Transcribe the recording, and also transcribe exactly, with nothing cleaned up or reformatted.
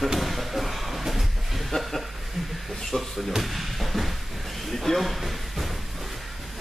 Что, Санек? Летел?